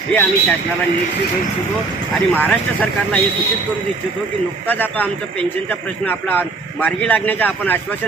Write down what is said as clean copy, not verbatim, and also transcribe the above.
हे आम्ही शासनाला निरीक्षण करू इच्छितो आणि महाराष्ट्र सरकारला हे सूचित करू इच्छितो की नुकताच आता आमचा पेन्शनचा प्रश्न आपला मार्गी लागण्याचं आपण आश्वासन.